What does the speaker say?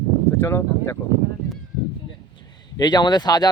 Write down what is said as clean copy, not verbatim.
তো চলো দেখো, এই যে আমাদের সাজা।